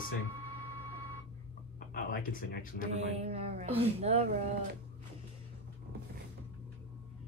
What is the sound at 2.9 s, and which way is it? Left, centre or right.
Speech, right.